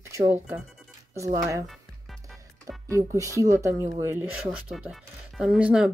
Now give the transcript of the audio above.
Пчелка злая. И укусила там его или еще что-то. Там, не знаю,